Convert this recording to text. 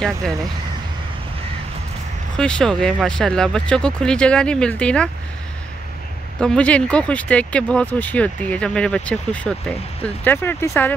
क्या करें, खुश हो गए माशाल्लाह। बच्चों को खुली जगह नहीं मिलती ना, तो मुझे इनको खुश देख के बहुत खुशी होती है जब मेरे बच्चे खुश होते हैं। तो डेफिनेटली सारे।